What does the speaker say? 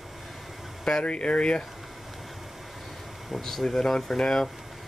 Battery area. We'll just leave that on for now.